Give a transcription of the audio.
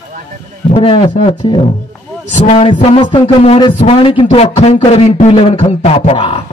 ପୁରା ଆଶା ଅଛି ଆଉ। ସୁଆଣୀ ସମସ୍ତଙ୍କ ମୁହଁରେ ସୁଆଣୀ, କିନ୍ତୁ ଅକ୍ଷୟଙ୍କର ରିଣ୍ଟୁ 11 ଖନ୍ତାପଡ଼ା।